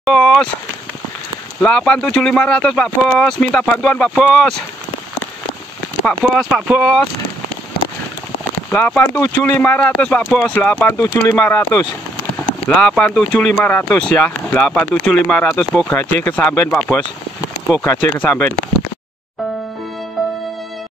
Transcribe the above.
Bos. 87500 Pak Bos, minta bantuan Pak Bos. Pak Bos, Pak Bos. 87500 Pak Bos, 87500. 87500 ya, 87500 Pogaje kesamben Pak Bos. Pogaje kesamben.